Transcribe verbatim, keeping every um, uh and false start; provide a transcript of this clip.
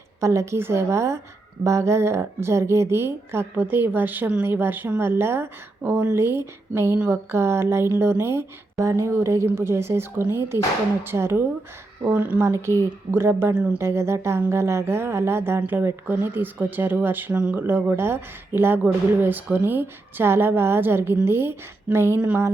పల్లకీ సేవ బాగా జరిగేది. కాకపోతే ఈ వర్షం ఈ వర్షం వల్ల ఓన్లీ మెయిన్ ఒక్క లైన్లోనే బాగానే ఊరేగింపు చేసేసుకొని తీసుకొని వచ్చారు. మనకి గుర్రపు బండ్లు ఉంటాయి కదా, టాంగా లాగా, అలా దాంట్లో పెట్టుకొని తీసుకొచ్చారు. వర్షంలో కూడా ఇలా గొడుగులు వేసుకొని చాలా బాగా జరిగింది. మెయిన్ మా.